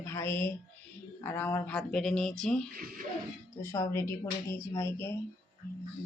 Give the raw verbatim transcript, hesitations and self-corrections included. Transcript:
ভাই আর আমার ভাত বেড়ে নিয়েছি, তো সব রেডি করে দিয়েছি ভাইকে।